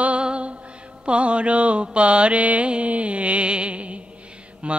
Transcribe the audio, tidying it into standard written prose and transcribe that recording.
পরপারে।